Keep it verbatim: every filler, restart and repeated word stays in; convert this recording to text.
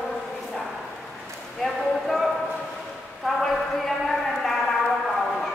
Isa. E puto kawai kuyanga lalawa.